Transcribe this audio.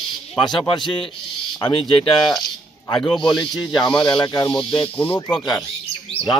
পাশাপাশি আমি যেটা আগেও বলেছি যে আমার এলাকার মধ্যে কোনো প্রকার।